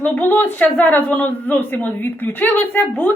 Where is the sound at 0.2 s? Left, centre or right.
Left.